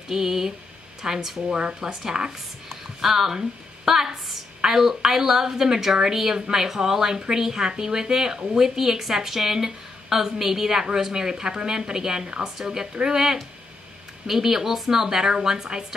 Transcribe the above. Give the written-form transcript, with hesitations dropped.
Times 4 plus tax. But I love the majority of my haul. I'm pretty happy with it, with the exception of maybe that rosemary peppermint, but again, I'll still get through it. Maybe it will smell better once I